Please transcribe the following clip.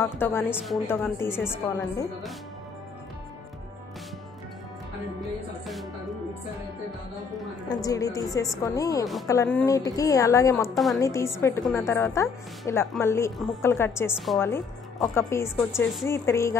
చాక్తో కానీ స్పూన్తో కానీ తీసేసుకోవాలండి. జీడి తీసేసుకొని ముక్కలన్నిటికీ అలాగే మొత్తం అన్నీ తీసి పెట్టుకున్న తర్వాత ఇలా మళ్ళీ ముక్కలు కట్ చేసుకోవాలి. ఒక పీస్కి వచ్చేసి 3.